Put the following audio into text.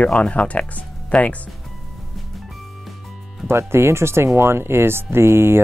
On Houtex. Thanks. But the interesting one is the